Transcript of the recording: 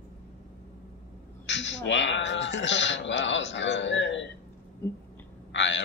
Wow. Wow, that was good. All right.